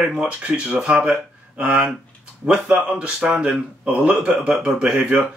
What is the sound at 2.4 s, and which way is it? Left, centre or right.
Speech, right.